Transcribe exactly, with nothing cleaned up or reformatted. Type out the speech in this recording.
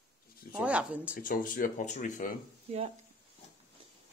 It's I haven't. It's obviously a pottery firm. Yeah.